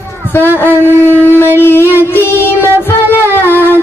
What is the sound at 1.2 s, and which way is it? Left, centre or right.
Shofar, left.